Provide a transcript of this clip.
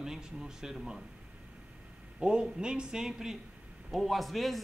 No ser humano. Ou nem sempre, ou às vezes.